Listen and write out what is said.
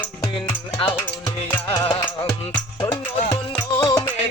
আউলিয়া। ধন্য ধন্য।